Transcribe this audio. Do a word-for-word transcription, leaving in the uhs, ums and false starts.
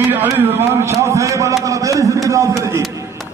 अली रहमान शाह साहब, अल्लाह ताला तेरी जिंदगी दराज करे जी।